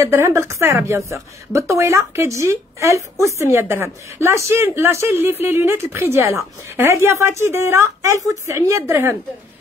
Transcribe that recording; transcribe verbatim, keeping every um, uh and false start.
درهم بالقصيره bien sûr، بالطويله كتجي ألف وستمية درهم. La chaîne la chaîne اللي في les lunettes، ال prix ديالها هادي فاتي دايرة ألف وتسعمية درهم.